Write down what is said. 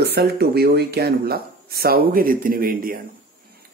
Result ഉപയോഗിക്കാനുള്ള സൗകര്യത്തിന് വേണ്ടിയാണ്.